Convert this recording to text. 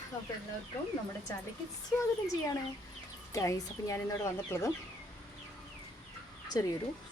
അപ്പോൾ എല്ലാവർക്കും നമ്മുടെ ചാനലിലേക്ക് സ്വാഗതം ചെയ്യാണ് ഗൈസ്. അപ്പോൾ ഞാനിന്നിവിടെ വന്നിട്ടുള്ളത് ചെറിയൊരു